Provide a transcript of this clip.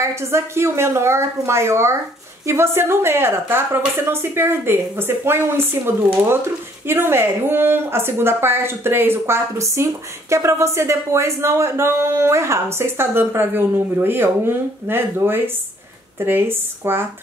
Partes aqui, o menor pro maior, e você numera, tá? Pra você não se perder. Você põe um em cima do outro e numere o 1, a segunda parte, o 3, o 4, o 5, que é pra você depois não errar. Não sei se tá dando pra ver o número aí, ó. 1, né? 2, 3, 4,